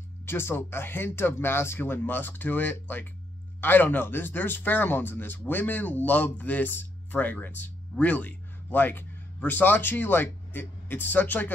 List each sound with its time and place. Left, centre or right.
0.2 s a man's voice: left